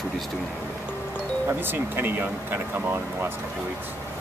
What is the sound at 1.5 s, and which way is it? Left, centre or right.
Speech, right.